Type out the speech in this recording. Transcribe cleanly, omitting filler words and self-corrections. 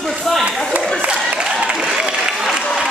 Saiyan. Super Saiyan.